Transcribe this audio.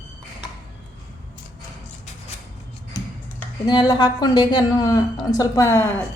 ಇದನ್ನೆಲ್ಲ ಹಾಕ್ಕೊಂಡು ಈಗ ಒಂದು ಸ್ವಲ್ಪ.